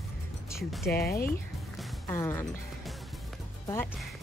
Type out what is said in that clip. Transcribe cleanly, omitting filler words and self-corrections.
today, but